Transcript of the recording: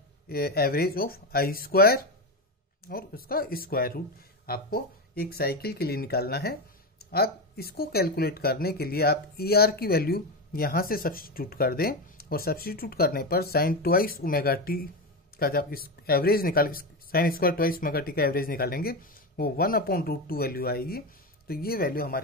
Average of I square और उसका square root आपको एक साइकिल के लिए निकालना है। आप इसको कैलकुलेट करने के लिए आप ई आर की वैल्यू यहाँ से सब्सटीट्यूट कर दें और सब्सटीट्यूट करने पर sine twice omega T का जब इस एवरेज निकाल, sine square twice omega t का एवरेज निकालेंगे वो 1/√2 वैल्यू आएगी। तो ये वैल्यू हमारे।